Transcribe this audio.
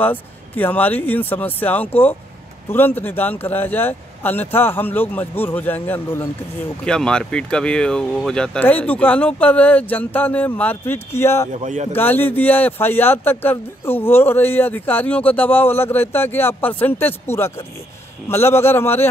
पास कि हमारी इन समस्याओं को तुरंत निदान कराया जाए, अन्यथा हम लोग मजबूर हो जाएंगे आंदोलन के लिए। क्या मारपीट का भी वो हो जाता है? कई दुकानों पर जनता ने मारपीट किया, गाली दिया, FIR तक कर हो रही है। अधिकारियों का दबाव अलग रहता है कि आप परसेंटेज पूरा करिए। मतलब अगर हमारे।